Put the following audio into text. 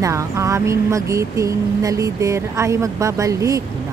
Na ang aming magiting na leader ay magbabalik.